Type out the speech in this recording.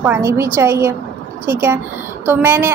पानी भी चाहिए, ठीक है। तो मैंने